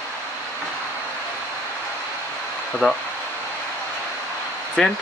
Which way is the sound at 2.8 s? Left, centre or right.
Centre.